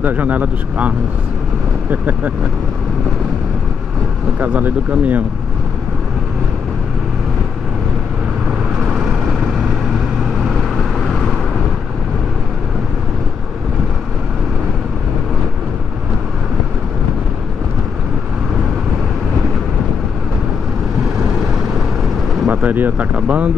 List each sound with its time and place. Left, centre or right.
0.0 s speech: right
4.4 s speech: centre
8.8 s vehicle: centre
22.5 s speech: right